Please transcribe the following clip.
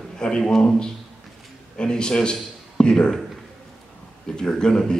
Heavy wounds. And he says, "Peter, if you're going to be